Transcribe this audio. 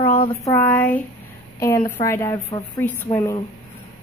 All the fry and the fry dad for free swimming.